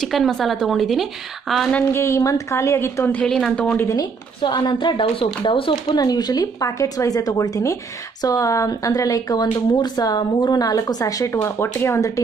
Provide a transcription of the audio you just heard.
Chicken masala ತೊಗೊಂಡಿದ್ದೀನಿ. ನನಗೆ ಈ ಮಂತ್ ಖಾಲಿಯಾಗಿತ್ತು ಅಂತ ಹೇಳಿ ನಾನು ತೊಗೊಂಡಿದ್ದೀನಿ. ಸೊ ಆನಂತರ ಡವ್ ಸೋಪು ನಾನು ಯೂಶ್ವಲಿ ಪ್ಯಾಕೆಟ್ಸ್ ವೈಸೇ ತೊಗೊಳ್ತೀನಿ. ಸೊ ಅಂದರೆ ಲೈಕ್ ಒಂದು 3-4 ಸ್ಯಾಶೆಟ್ ಒಟ್ಟಿಗೆ ಒಂದು.